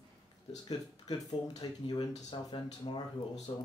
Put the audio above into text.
It's good form taking you into Southend tomorrow, who are also